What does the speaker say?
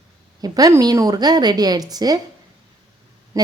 இப்போ மீன் ஊறுகாய் ரெடி ஆயிடுச்சு.